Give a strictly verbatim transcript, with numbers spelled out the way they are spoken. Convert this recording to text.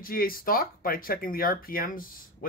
G A stock by checking the R P Ms.